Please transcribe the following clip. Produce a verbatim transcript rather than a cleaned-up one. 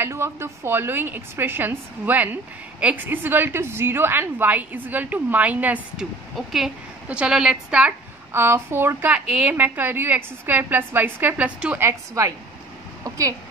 Value of the following expressions when x is equal to zero and y is equal to minus two. Okay, तो चलो let's start. Four का ए मैं कर रही हूँ x square plus y square plus two x y. Okay.